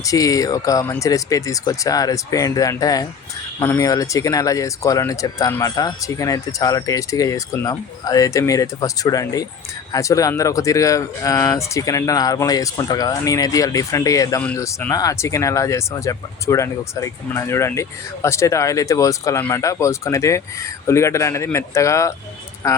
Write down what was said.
ఒక మంచి రెసిపీ తీసుకొచ్చా. ఆ రెసిపీ ఏంటిదంటే మనం ఇవాళ చికెన్ ఎలా చేసుకోవాలని చెప్తాను అనమాట. చికెన్ అయితే చాలా టేస్టీగా చేసుకుందాం. అదైతే మీరైతే ఫస్ట్ చూడండి. యాక్చువల్గా అందరూ ఒక తీరుగా చికెన్ అంటే నార్మల్గా చేసుకుంటారు కదా, నేనైతే ఇవాళ డిఫరెంట్గా చేద్దామని చూస్తున్నా. ఆ చికెన్ ఎలా చేస్తామో చెప్పండి, చూడండి ఒకసారి మనం చూడండి. ఫస్ట్ అయితే ఆయిల్ అయితే పోసుకోవాలన్నమాట. పోసుకొని అయితే ఉల్లిగడ్డలు అనేది మెత్తగా.